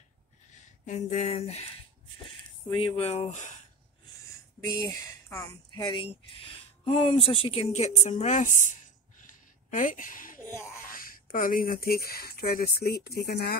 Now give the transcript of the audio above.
And then we will be heading home so she can get some rest, right? Yeah. Probably gonna try to sleep, take a nap.